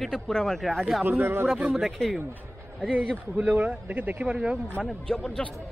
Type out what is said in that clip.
ପୁରା ମାର୍କେଟ ଆଜି ଆପଣଙ୍କୁ ପୁରାପୁରି ମୁଁ ଦେଖେଇବି। ମୁଁ ଆଜି ଏଇ ଯେଉଁ ଫୁଲ ଗୁଡ଼ା ଦେଖିପାରିବେ, ମାନେ ଜବରଦସ୍ତ।